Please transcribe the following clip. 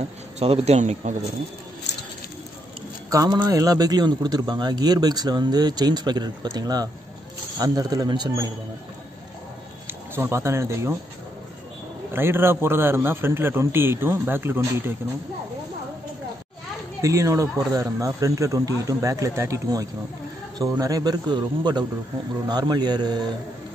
So அதை பற்றி நம்ம இன்றைக்கி பார்க்க போகிறோம். காமனாக எல்லா பைக்லேயும் வந்து கொடுத்துருப்பாங்க. கியர் பைக்ஸில் வந்து செயின் ஸ்ப்ராக்கெட் இருக்குது பார்த்தீங்களா, அந்த இடத்துல மென்ஷன் பண்ணியிருப்பாங்க. ஸோ பார்த்தாலே எனக்கு தெரியும். ரைடராக போகிறதா இருந்தால் ஃப்ரண்ட்டில் 28ம் பேக்கில் 28 வைக்கணும். பில்லியனோட போகிறதா இருந்தால் ஃப்ரண்ட்டில் 28ம் பேக்கில் 32ம் வைக்கணும். ஸோ நிறைய பேருக்கு ரொம்ப டவுட் இருக்கும், ஒரு நார்மல் ஏர்.